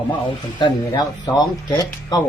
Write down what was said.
มาเอาตั้งแต่นี้แล้ว 279